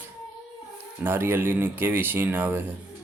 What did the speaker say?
નારિયેળીની કેવી સીન આવે છે.